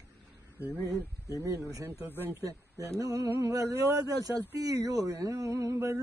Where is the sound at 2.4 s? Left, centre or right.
Right.